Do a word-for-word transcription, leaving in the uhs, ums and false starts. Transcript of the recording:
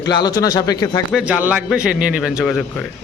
এগুলো আলোচনা সাপেক্ষে থাকবে, যার লাগবে সে নিয়ে নেবেন যোগাযোগ করে।